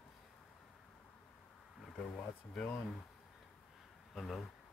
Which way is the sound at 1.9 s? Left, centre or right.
Centre.